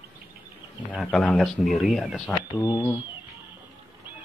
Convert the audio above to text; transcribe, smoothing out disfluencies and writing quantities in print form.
Ya, kalian lihat sendiri, ada satu,